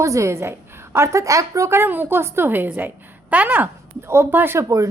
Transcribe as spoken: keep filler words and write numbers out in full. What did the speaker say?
হয়ে যায়, অর্থাৎ এক প্রকারের মুখস্থ হয়ে যায়, তাই না? অভ্যাসে পরিণত।